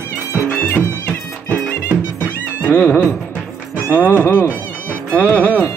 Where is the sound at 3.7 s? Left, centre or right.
Left.